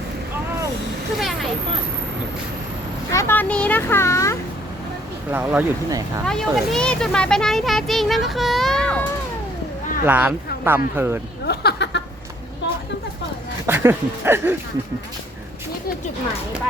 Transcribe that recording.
คือไปยังไง และตอนนี้นะคะ เราอยู่ที่ไหนคะ เราอยู่กันที่จุดหมายปลายทางที่แท้จริงนั่นก็คือ ร้านตำเพลิน โป๊ะตั้งแต่เปิดเลย นี่คือจุดหมายปลาย